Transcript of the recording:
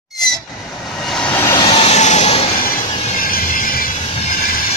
(no speech)